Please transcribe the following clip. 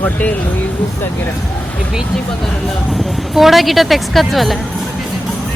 Hotel ಈಗ ಹೋಗ್ತಾಗಿರ ಈ ಬೀಚಿಗೆ ಬಂದವರೆಲ್ಲ. ಫೋಟೋ ಗಿಟ ತೆಗ್ಸ್ಕತ್ವಲ್ಲ.